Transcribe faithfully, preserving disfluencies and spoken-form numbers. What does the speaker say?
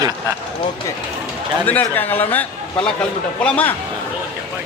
Okay, வந்துன்னு இருக்காங்க எல்லாமே. இப்போல்லாம் கிளம்பிட்டோம், போலாமா?